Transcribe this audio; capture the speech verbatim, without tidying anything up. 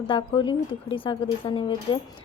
दाखवली होती खडीसाखरेचा नैवेद्य.